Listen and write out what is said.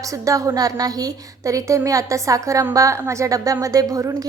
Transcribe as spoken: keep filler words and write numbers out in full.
सुद्धा होणार नाही. तर इथे मी आता साखर आंबा माझ्या डब्यामध्ये भरून घे.